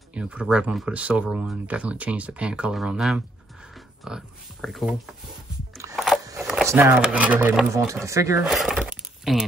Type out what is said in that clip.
You know, put a red one, put a silver one. Definitely change the pant color on them. But pretty cool. So now we're gonna go ahead and move on to the figure. And